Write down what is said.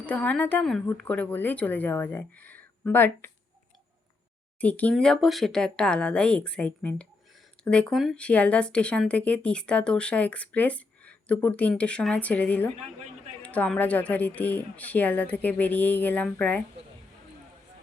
হয় না তেমন, হুট করে বললেই চলে যাওয়া যায়। বাট সিকিম যাব সেটা একটা আলাদাই এক্সাইটমেন্ট। তো দেখুন, শিয়ালদা স্টেশন থেকে তিস্তা তোর্সা এক্সপ্রেস দুপুর 3টের সময় ছেড়ে দিল। তো আমরা যথারীতি শিয়ালদা থেকে বেরিয়েই গেলাম প্রায়।